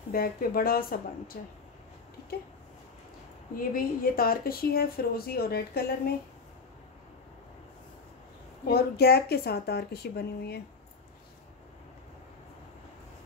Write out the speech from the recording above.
Back पे बड़ा सा बंच है, ठीक है। ये भी ये तारकशी है फिरोजी और रेड कलर में, और गैप के साथ तारकशी बनी हुई है।